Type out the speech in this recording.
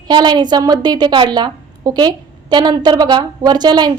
ह्या लाईनीचा मध्य इथे काढला. ओके, त्यानंतर बघा वरच्या लाईन.